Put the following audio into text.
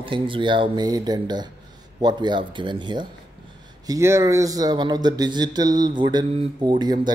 Things we have made and what we have given here. Here is one of the digital wooden podium that